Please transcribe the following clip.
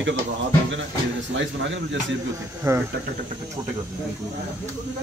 हाथ धोके ना ये स्लाइस बना के ना जैसे सेब के होते हैं, टक टक टक टक छोटे कर दें बिल्कुल।